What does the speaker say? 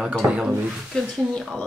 Eigenlijk al de hele week. Kunt je niet alles.